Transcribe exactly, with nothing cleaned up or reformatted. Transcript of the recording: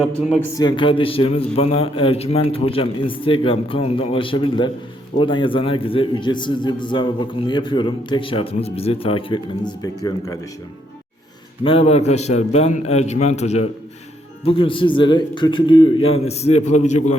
Yaptırmak isteyen kardeşlerimiz bana Ercüment Hocam Instagram kanalından ulaşabilirler. Oradan yazan herkese ücretsiz yıldızname bakımını yapıyorum. Tek şartımız bizi takip etmenizi bekliyorum kardeşlerim. Merhaba arkadaşlar, ben Ercüment Hoca. Bugün sizlere kötülüğü, yani size yapılabilecek olan